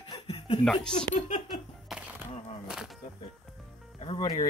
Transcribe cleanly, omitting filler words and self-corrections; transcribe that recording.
Nice. I don't know how I'm gonna put this up there. Everybody.